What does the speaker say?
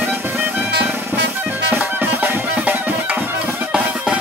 (no speech)